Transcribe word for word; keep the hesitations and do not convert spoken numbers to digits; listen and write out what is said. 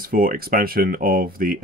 For expansion of the